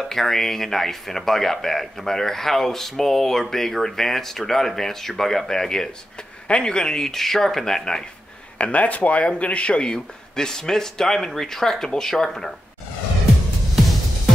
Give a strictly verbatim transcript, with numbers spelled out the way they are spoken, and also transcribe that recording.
Carrying a knife in a bug-out bag, no matter how small or big or advanced or not advanced your bug-out bag is. And you're gonna need to sharpen that knife. And that's why I'm gonna show you this Smith's Diamond Retractable Sharpener.